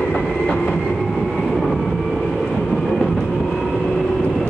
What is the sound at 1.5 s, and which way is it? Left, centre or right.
Train, centre.